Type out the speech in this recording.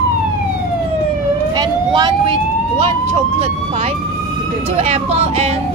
And one with one chocolate pie, two apple and